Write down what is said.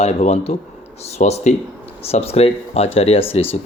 భవంతు. స్వస్తి. సబ్స్క్రైబ్ ఆచార్య శ్రీ.